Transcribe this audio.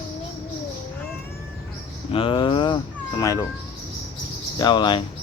เออทำไมลูก จะเอาอะไร